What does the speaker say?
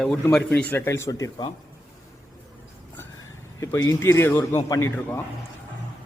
உட்டு மாதிரி ஃபினிஷில் டைல்ஸ் ஒட்டியிருக்கோம். இப்போ இன்டீரியர் ஒர்க்கும் பண்ணிகிட்ருக்கோம்.